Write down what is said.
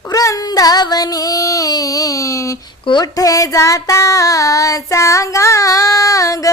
वृंदावनी, कुठे जाता सांगा.